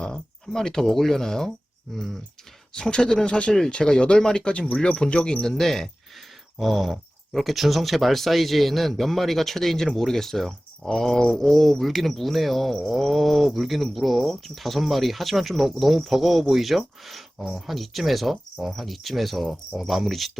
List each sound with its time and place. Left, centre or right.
0.0 s speech: centre
2.7 s speech: centre
3.5 s speech: centre